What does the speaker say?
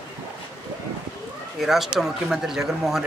ఈ రాష్ట్ర ముఖ్యమంత్రి జగన్మోహన్